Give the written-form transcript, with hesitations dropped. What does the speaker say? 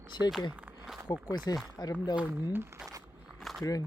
세계 곳곳에 아름다운 그런.